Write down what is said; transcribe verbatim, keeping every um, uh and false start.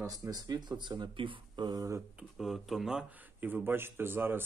У нас не світло, це на пів тона, і ви бачите зараз.